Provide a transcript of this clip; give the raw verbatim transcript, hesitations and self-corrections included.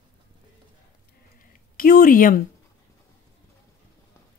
Curium.